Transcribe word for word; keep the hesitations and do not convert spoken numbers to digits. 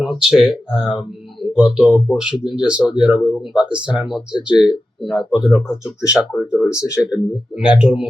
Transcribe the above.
হচ্ছে গত পরশুদিন যে সৌদি আরব এবং পাকিস্তানের মধ্যে যে প্রতিরক্ষা চুক্তি স্বাক্ষরিত হয়েছে সেটা নিয়ে। ন্যাটোর।